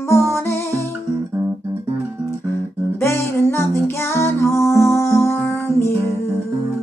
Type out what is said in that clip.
Morning, baby, nothing can harm you.